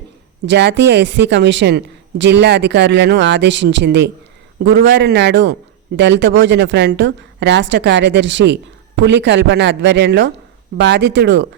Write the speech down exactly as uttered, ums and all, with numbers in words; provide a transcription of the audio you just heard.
జాతీయ SC commission జిల్లా అధికారులను ఆదేశించింది. గురువారం నాడు దళిత బహుజన ఫ్రంట్ రాష్ట్ర కార్యదర్శి పులి కల్పన ఆధ్వర్యంలో బాధితుడు.